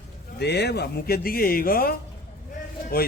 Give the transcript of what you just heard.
দে মুখের দিকে এগো। ওই।